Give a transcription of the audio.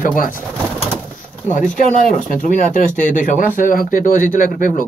Abonați. Nu, deci chiar nu are rost. Pentru mine la 312 abonați să am câte 20 de like-uri pe vlog.